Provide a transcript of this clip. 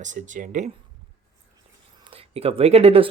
Message చేయండి. ఇక vehicle details.